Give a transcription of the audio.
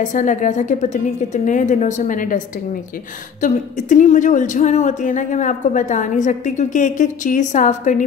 ऐसा लग रहा था कि पता नहीं कितने दिनों से मैंने डस्टिंग नहीं की। तो इतनी मुझे उलझन होती है ना कि मैं आपको बता नहीं सकती, क्योंकि एक एक चीज़ साफ़ करनी।